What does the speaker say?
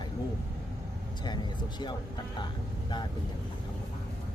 ายรูป แชร์ในโซเชียลต่างๆ ได้เป็นอย่างดีครับผม